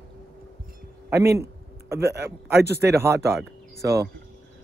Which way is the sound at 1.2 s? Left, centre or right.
Centre.